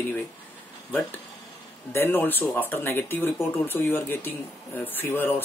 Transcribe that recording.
Anyway, but then also after negative report also you are getting fever or.